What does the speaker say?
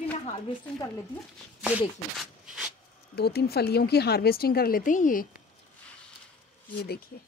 मैं हार्वेस्टिंग कर लेती हूँ। ये देखिए 2-3 फलियों की हार्वेस्टिंग कर लेते हैं। ये देखिए।